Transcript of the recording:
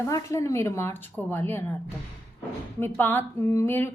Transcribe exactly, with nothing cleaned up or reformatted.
అలవాట్లను మీరు మార్చుకోవాలి అని అర్థం. మీ పా మీరు.